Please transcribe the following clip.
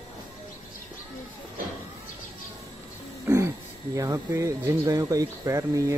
यहाँ पे जिन गायों का एक पैर नहीं है।